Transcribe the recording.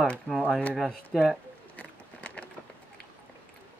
の味がして。